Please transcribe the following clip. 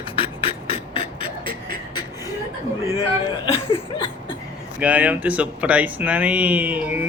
Hindi na. Gayam ti surprise na ni.